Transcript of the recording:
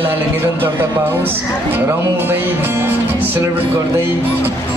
मेलाले निरन्तरता पाओस्, रमाउँदै सेलिब्रेट गर्दै।